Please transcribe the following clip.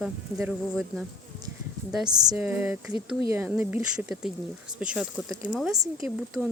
Деревовидна. Десь квітує не більше 5 днів. Спочатку такий малесенький бутон.